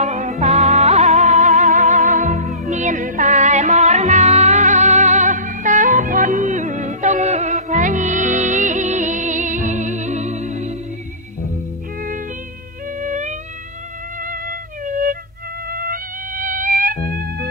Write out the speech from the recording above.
ងមានតែមរណា តើផុនទុំភ័យ។